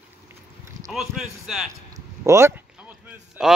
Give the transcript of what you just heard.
How much minutes is that? What? How much minutes is that?